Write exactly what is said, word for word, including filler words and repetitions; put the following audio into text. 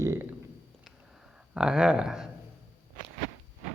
ஆக.